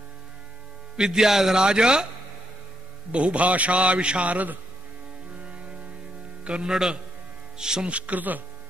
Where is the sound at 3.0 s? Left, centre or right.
Right.